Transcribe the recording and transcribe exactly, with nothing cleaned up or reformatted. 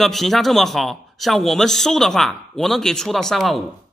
个品相这么好，像我们收的话，我能给出到三万五。